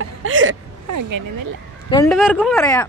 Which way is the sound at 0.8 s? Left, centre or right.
Right.